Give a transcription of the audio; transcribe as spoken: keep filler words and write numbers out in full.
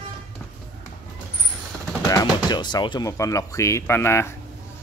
Giá một triệu sáu cho một con lọc khí Pana.